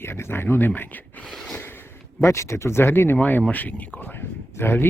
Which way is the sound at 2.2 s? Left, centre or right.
Left.